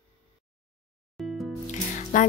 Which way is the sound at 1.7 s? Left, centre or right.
Left.